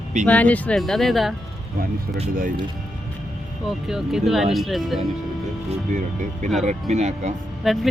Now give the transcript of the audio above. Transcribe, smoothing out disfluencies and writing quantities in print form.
Vanish red അതേതാ? Vanish red ഇതാ ഇത്. ഓക്കെ, ഇത് vanish red. Vanish red, ruby red, പിന്നെ റെഡ് മിനാക്ക. റെഡ്.